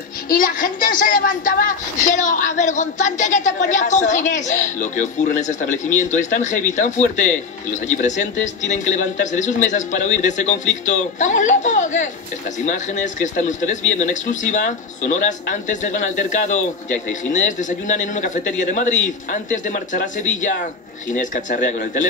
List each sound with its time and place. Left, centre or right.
0.3 s speech: left